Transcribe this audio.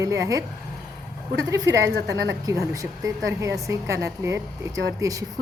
आहेत. कुठेतरी फिरायला जाताना नक्की घालू शकते. तर हे असे कानातले आहेत, याच्यावरती अशी.